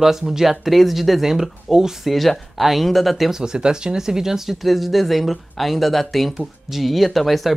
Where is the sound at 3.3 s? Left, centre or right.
Right.